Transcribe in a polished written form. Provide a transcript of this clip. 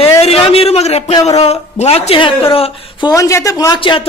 నేరుగా మీరు మాకు రిప్లై ఎవరు బ్లాక్ చేస్తారు, ఫోన్ చేస్తే బ్లాక్ చేస్తారు.